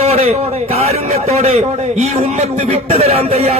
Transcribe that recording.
കാരുണ്യത്തോടെ ഈ ഉമ്മത്ത് വിട്ടുതരാൻ തയ്യാ.